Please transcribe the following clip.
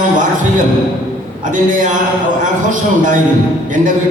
വാർഷികം അതിന്റെ ആഘോഷം ഉണ്ടായിരുന്നു. എന്റെ.